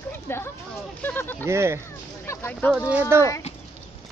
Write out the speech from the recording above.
Yeah. To, dito.